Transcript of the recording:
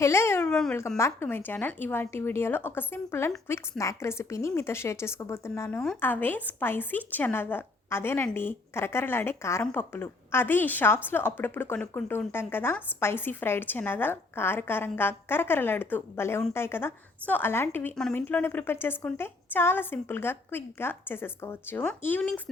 Hello everyone, welcome back to my channel. ఇవాటి వీడియోలో ఒక simple and quick snack రెసిపీని మీతో షేర్ చేసుకోబోతున్నాను. అవే స్పైసీ చనాదాల్. అదేనండి, కరకరలాడే కారం పప్పులు. అది షాప్స్లో అప్పుడప్పుడు కొనుక్కుంటూ ఉంటాం కదా, స్పైసీ ఫ్రైడ్ చనాదాల్ కారకారంగా కరకరలాడుతూ భలే ఉంటాయి కదా. సో అలాంటివి మనం ఇంట్లోనే ప్రిపేర్ చేసుకుంటే చాలా సింపుల్గా క్విక్గా చేసేసుకోవచ్చు. ఈవినింగ్.